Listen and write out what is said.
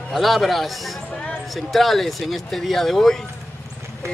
Palabras centrales en este día de hoy.